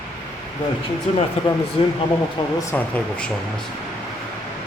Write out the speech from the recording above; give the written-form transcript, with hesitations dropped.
Və ikinci mərtəbəmizin hamam otağı, sanitar qovşağımız.